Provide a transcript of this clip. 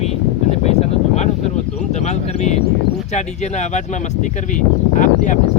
અને પૈસાનો ધુમાડો કરવો, ધૂમ ધમાલ કરવી, ઊંચા ડીજેના અવાજમાં મસ્તી કરવી, આ બધી આપણી.